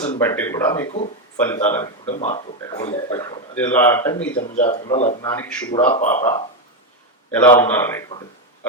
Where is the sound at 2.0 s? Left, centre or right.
Centre.